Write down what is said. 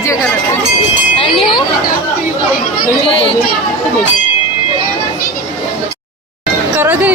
करो। करो।